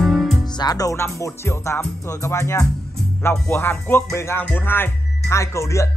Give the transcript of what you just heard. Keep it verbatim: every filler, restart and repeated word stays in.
Giá đầu năm một triệu tám rồi các bác nha. Lọc của Hàn Quốc, bề ngang bốn mươi hai, hai cầu điện.